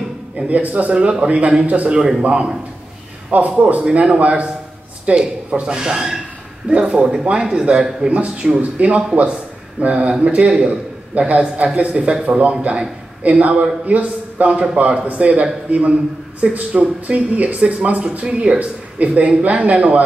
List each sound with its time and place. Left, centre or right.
0.5 s speech: right
0.9 s a man's voice: right
2.0 s a man's voice: centre
6.7 s a man's voice: right